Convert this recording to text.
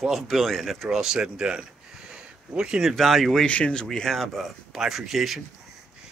12 billion after all said and done. Looking at valuations, we have a bifurcation.